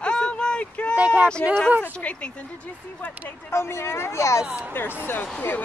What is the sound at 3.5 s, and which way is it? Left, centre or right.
Speech, left.